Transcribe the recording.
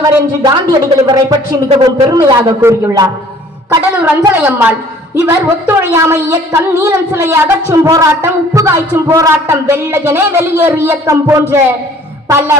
என்று காந்தியடிகள் இவரை பற்றி மிகவும் பெருமையாக கூறியுள்ளார். கடலூர் அஞ்சலையம்மாள். இவர் ஒத்துழையாமை இயக்கம், நீலம் சிலையை அகற்றும் போராட்டம், உப்பு காய்ச்சும் போராட்டம், வெள்ளையனே வெளியேறு இயக்கம் போன்ற பல